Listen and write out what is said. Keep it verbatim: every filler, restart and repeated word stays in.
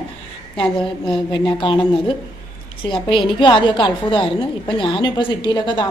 ഞാനത് പിന്നെ കാണുന്നത്. അപ്പോൾ എനിക്കും ആദ്യമൊക്കെ അത്ഭുതമായിരുന്നു. ഇപ്പം ഞാനിപ്പോൾ സിറ്റിയിലൊക്കെ.